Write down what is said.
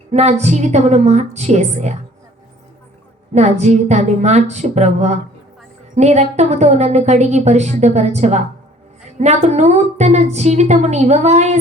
నా జీవితమును మార్చి యేసయ్యా, నా జీవితాన్ని మార్చు ప్రభువా. నీ రక్తముతో నన్ను కడిగి పరిశుద్ధపరచవా, నాకు నూతన జీవితమును ఇవ్వవా.